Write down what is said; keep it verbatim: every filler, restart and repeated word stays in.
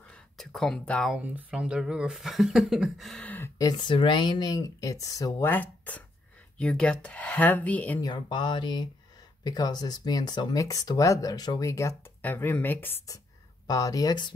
To come down from the roof. It's raining, it's wet, you get heavy in your body because it's been so mixed weather. So we get every mixed body experience.